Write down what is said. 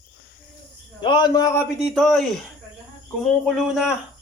Yon mga kapititoy, kumukulo na.